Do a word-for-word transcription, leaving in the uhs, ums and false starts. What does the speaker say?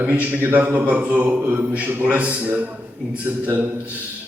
Mieliśmy niedawno bardzo, myślę, bolesny incydent.